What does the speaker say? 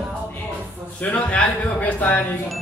Sønder, ærligt, hvem er bedst, dig og Nicky?